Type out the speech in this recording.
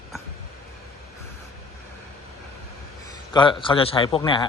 ก็เขาจะใช้พวกเนี้ยฮะ